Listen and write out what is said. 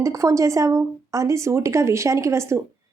ఎందుకు ఫోన్ చేశావు అంది సూటిగా విషయానికి వస్తూ.